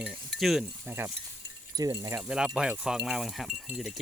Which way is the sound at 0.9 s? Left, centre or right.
Right.